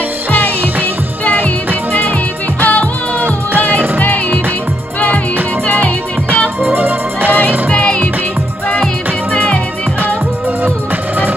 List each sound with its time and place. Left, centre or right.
1.2 s music: left
2.6 s music: left
6.6 s music: right
7.7 s music: left
9.3 s music: left